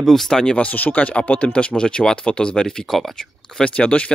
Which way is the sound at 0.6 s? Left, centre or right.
Left.